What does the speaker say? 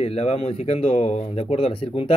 La va modificando de acuerdo a las circunstancias.